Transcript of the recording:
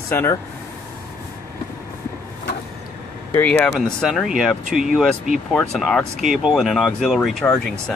Center. Here you have in the center, you have two USB ports, an aux cable, and an auxiliary charging center.